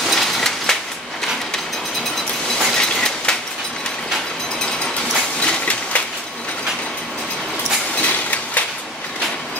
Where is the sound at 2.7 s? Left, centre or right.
Centre.